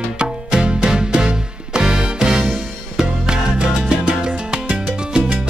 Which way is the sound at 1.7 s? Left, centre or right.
Centre.